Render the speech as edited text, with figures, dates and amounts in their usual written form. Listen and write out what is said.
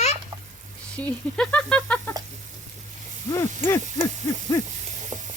शी.